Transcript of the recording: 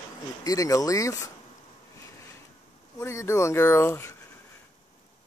You eating a leaf? What are you doing, girls?